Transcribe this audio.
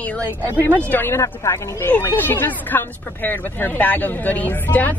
Like, I pretty much don't even have to pack anything. Like, she just comes prepared with her bag of goodies. Dad.